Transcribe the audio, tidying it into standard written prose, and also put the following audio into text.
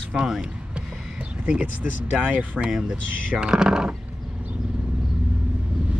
Fine. I think it's this diaphragm that's shot.